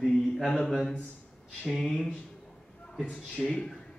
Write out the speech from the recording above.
The elements change its shape.